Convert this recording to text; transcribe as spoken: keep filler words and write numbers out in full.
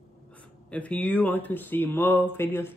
If you want to see more videos.